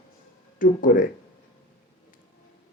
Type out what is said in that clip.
টুক করে।